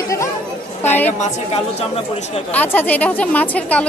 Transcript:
এটা না? মাছের কালো চামড়া পরিষ্কার করা। আচ্ছা আচ্ছা, এটা হচ্ছে মাছের কালো।